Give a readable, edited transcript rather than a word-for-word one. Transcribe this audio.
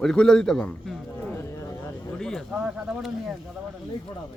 ওই খুলে দিতে কোন।